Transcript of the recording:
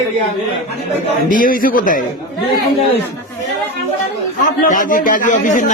বিয়ে হয়েছে কোথায়? কাজী অফিসের।